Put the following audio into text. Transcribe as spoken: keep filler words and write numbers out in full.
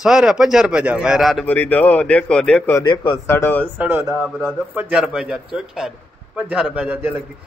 सौ रुपया पंजाह रुपए जा। भाई रात बुरी दो देखो देखो देखो सड़ो सड़ो ना मुराद पंजाह रुपए जा चोखा पंजाह रुपए जा जे लगी।